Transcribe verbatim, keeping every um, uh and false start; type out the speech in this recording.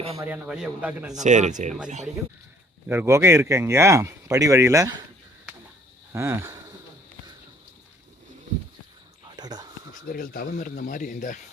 மாதிரியான வழியை உண்டாக்குனதுனால சரி, சரி. இந்த மாதிரி படிகள். இங்க ஒரு குகை இருக்குங்கய்யா படி வழியில். ஆ, அடடா. சித்தர்கள் தவம் இருந்த மாதிரி இந்த.